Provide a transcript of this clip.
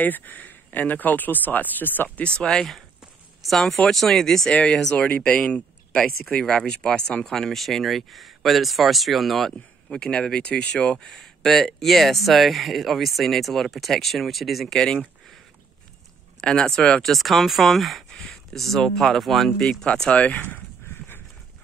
And the cultural site's just up this way. So unfortunately, this area has already been basically ravaged by some kind of machinery, whether it's forestry or not, we can never be too sure. But yeah, so it obviously needs a lot of protection, which it isn't getting. And that's where I've just come from. This is all part of one big plateau.